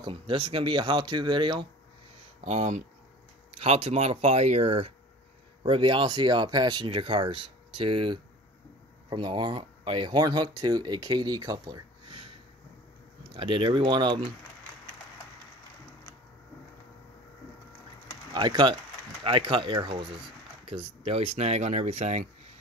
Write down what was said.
Welcome. This is going to be a how-to video. How to modify your Ribossi passenger cars from a horn hook to a KD coupler. I did every one of them. I cut air hoses because they always snag on everything.